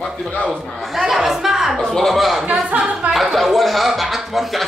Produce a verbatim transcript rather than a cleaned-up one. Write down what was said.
مرتي بغاوز معها. لا لا بس ما قال. بس والله ما كان صادق معي. حتى أولها بعت مرتي.